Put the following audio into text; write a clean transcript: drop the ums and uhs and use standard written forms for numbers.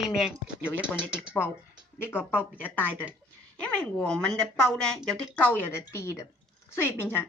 面有一個呢啲包，呢個包比較大的，因為我們的包呢有啲高有啲低的，所以變成。